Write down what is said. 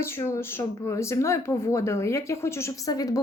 Хочу, щоб зі мною поводили, як я хочу, щоб все відбувалося.